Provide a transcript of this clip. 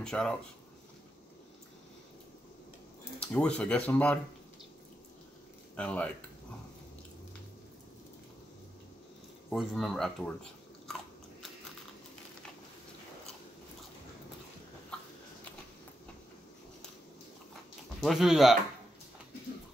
Shout outs. You always forget somebody, and like always remember afterwards. Especially that.